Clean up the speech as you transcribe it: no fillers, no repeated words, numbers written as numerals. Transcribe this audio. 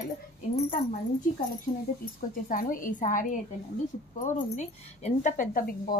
ఎంత మంచి కలెక్షన్ అయితే తీసుకొచ్చేసాను. ఈ శారీ అయితేనండి సూపర్ ఉంది. ఎంత పెద్ద బిగ్.